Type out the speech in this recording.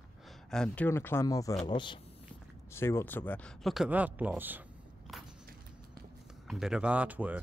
Do you want to climb over there, Loz? See what's up there. Look at that, Loz. A bit of artwork.